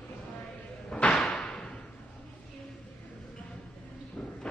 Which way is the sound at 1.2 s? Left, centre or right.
Centre.